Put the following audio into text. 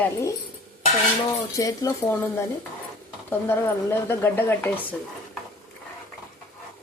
ఫోన్లో చేతిలో ఫోన్ ఉందని తొందరగా, లేకపోతే గడ్డ కట్టేస్తుంది.